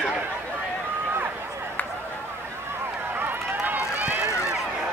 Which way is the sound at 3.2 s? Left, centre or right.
Right.